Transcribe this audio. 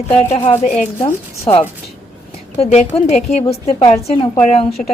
ভিতরটা হবে একদম সফট। তো দেখুন, দেখেই বুঝতে পারছেন উপরের অংশটা।